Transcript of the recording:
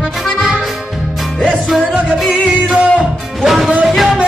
Eso es lo que pido cuando yo me